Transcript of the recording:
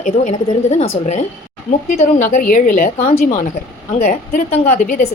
ஏதோ எனக்கு தெரிஞ்சதை நான் சொல்றேன். முக்தி தரும் நகர் 7ல காஞ்சி மாநகர். அங்க திருத்தங்கா திவ்ய தேச.